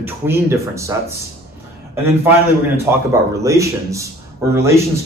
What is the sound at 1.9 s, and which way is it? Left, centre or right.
A man's voice, centre.